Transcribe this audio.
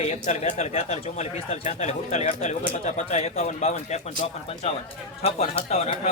41, 42, 43, 44, 45, 46, 47, 48, 49, 50, 51, 52, 53, 54, 55, 56, 57, 58.